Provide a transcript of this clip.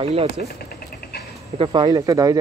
File আছে, একটা file, একটা ডায়েরি।